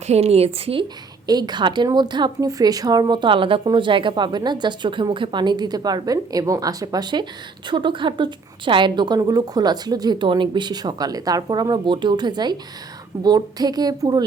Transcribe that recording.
খেয়ে নিয়েছি। এই ঘাটের মধ্যে আপনি ফ্রেশ হওয়ার মতো আলাদা কোনো জায়গা পাবেন না, জাস্ট চোখে মুখে পানি দিতে পারবেন। এবং আশেপাশে ছোটোখাটো চায়ের দোকানগুলো খোলা ছিল, যেহেতু অনেক বেশি সকালে। তারপর আমরা বোটে উঠে যাই। বোট থেকে পুরো